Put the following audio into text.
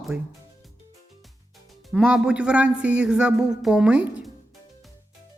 Мабуть, вранці їх забув помить.